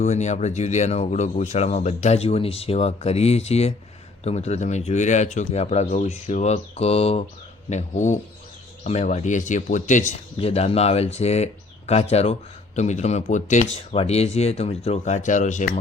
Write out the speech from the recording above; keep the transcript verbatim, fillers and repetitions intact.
જીવોની આપણે જીવદયાનો વગડો ગૌશાળામાં બધા જીવોની સેવા કરીએ છીએ. તો મિત્રો, તમે જોઈ રહ્યા છો કે આપણા ગૌ સેવક ને હું અમે વાઢીએ છીએ પોતે જ, જે દાનમાં આવેલ છે ઘાસચારો. તો મિત્રો, અમે પોતે જ વાઢીએ છીએ. તો મિત્રો, ઘાસચારો છે.